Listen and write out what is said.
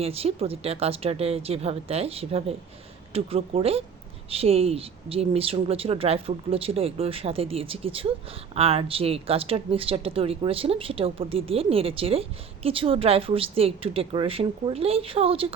নিয়েছি। প্রতিটা কাস্টার্ডে যেভাবে দেয় সেভাবে টুকরো করে সেই যে মিশ্রণগুলো ছিল, ড্রাই ফ্রুটগুলো ছিল, এগুলোর সাথে দিয়েছি কিছু। আর যে কাস্টার্ড মিক্সচারটা তৈরি করেছিলাম সেটা উপর দিয়ে দিয়ে নেড়ে চেড়ে কিছু ড্রাই ফ্রুটস দিয়ে একটু ডেকোরেশন করলেই সহজে।